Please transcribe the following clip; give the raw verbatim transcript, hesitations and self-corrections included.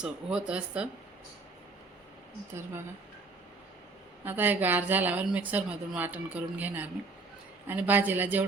होत असतं. तर बघा, आता हे गार झाल्यावर मिक्सरमधून वाटण करून घेणार मी आणि भाजीला जेवढं.